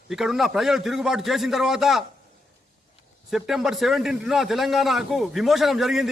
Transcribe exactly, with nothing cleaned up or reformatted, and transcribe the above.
ఇక్కడున్న ప్రజలు తిరుగుబాటు చేసిన తర్వాత సెప్టెంబర్ సెవెంటీన్త్న తెలంగాణకు విమోచనం జరిగింది.